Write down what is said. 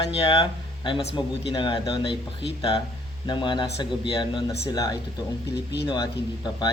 Kanya ay mas mabuti na nga daw na ipakita ng mga nasa gobyerno na sila ay totoong Pilipino at hindi papayag.